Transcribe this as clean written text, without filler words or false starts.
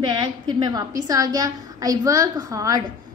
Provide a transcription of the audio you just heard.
Back, फिर मैं वापस आ गया। I work hard.